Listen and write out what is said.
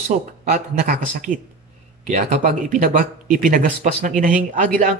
At nakakasakit. Kaya kapag ipinagaspas ng inahing agila ang